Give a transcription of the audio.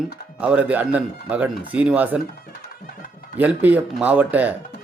அவரது அண்ணன் மகன் சீனிவாசன், LPF மாவட்ட